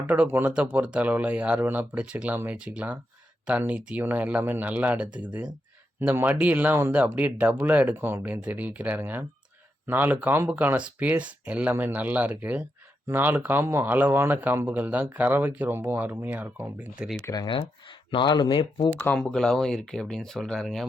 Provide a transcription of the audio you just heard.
மாட்டோட குணத்தை பொறுத்த அளவில் யார் வேணால் பிடிச்சிக்கலாம், மேய்ச்சிக்கலாம். தண்ணி தீவனம் எல்லாமே நல்லா எடுத்துக்குது. இந்த மடியெல்லாம் வந்து அப்படியே டபுளாக எடுக்கும் அப்படின்னு தெரிவிக்கிறாருங்க. 4 காம்புக்கான ஸ்பேஸ் எல்லாமே நல்லா இருக்குது. 4 காம்பும் அளவான காம்புகள் தான். கறவைக்கு ரொம்பவும் அருமையாக இருக்கும் அப்படின்னு தெரிவிக்கிறாங்க. 4மே பூ காம்புகளாகவும் இருக்குது அப்படின்னு சொல்கிறாருங்க.